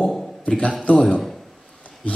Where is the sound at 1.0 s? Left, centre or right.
Centre.